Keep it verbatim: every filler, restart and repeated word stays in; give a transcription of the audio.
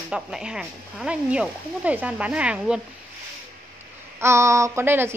Đọng lại hàng cũng khá là nhiều, không có thời gian bán hàng luôn. À, còn đây là gì?